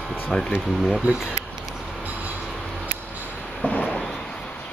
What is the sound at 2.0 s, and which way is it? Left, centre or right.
Train, right.